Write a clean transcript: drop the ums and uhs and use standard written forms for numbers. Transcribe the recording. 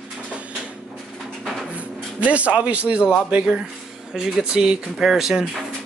This obviously is a lot bigger, as you can see, comparison.